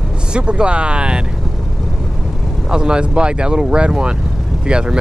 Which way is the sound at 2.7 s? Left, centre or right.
Right.